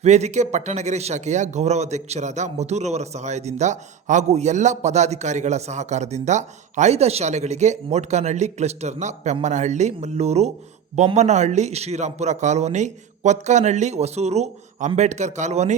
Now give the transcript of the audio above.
ವೇದಿಕೆ ಪಟ್ಟಣಗೆರೆ ಶಾಖೆಯ ಗೌರವಾಧ್ಯಕ್ಷರಾದ ಮಧುರವರ ಸಹಾಯದಿಂದ ಹಾಗೂ ಎಲ್ಲ ಪದಾಧಿಕಾರಿಗಳ ಸಹಕಾರದಿಂದ ಆಯ್ದ ಶಾಲೆಗಳಿಗೆ ಮೋಟ್ಕನಹಳ್ಳಿ ಕ್ಲಸ್ಟರ್ನ ಪೆಮ್ಮನಹಳ್ಳಿ, ಮಲ್ಲೂರು, ಬೊಮ್ಮನಹಳ್ಳಿ, ಶ್ರೀರಾಂಪುರ ಕಾಲೋನಿ, ಕೊತ್ಕಾನಹಳ್ಳಿ, ಹೊಸೂರು, ಅಂಬೇಡ್ಕರ್ ಕಾಲೋನಿ.